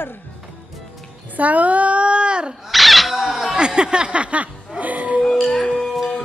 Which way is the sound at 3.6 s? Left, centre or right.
Right.